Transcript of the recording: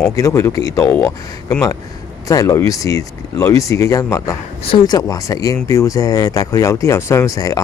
我見到佢都幾多喎，咁啊，真係女士女士嘅恩物啊！雖則話石英錶啫，但係佢有啲又鑲石啊。